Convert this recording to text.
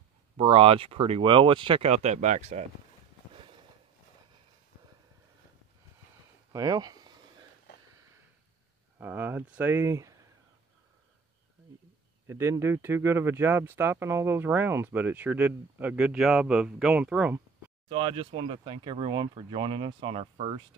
barrage pretty well. Let's check out that backside. Well, I'd say it didn't do too good of a job stopping all those rounds, but it sure did a good job of going through them. So I just wanted to thank everyone for joining us on our first